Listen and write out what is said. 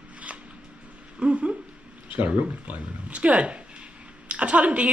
Mm-hmm. It's got a real good flavor. It's good. I told him to